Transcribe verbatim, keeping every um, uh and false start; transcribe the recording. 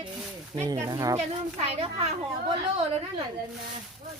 นี่นะครับ อย่าลืมใส่ด้วยค่ะห่อโบโลแล้วนั่นแหละ